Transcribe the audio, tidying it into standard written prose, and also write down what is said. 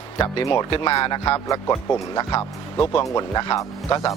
จับรีโมทขึ้นมานะครับ แล้วกดปุ่มนะครับรูปพวงองุ่นนะครับ ก็สา